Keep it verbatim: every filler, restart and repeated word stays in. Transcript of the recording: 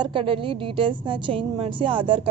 ಆಧಾರ್ ಕಾರ್ಡಲ್ಲಿ ಡೀಟೇಲ್ಸ್ನ ಚೇಂಜ್ ಮಾಡಿಸಿ ಆಧಾರ್.